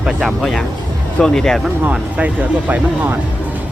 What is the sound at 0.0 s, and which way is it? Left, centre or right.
Speech, centre.